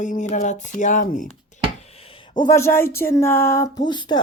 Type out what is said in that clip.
Relacjami. Uważajcie na puste